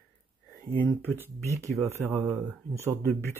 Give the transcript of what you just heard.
Il y a une petite bille qui va faire une sorte de butée.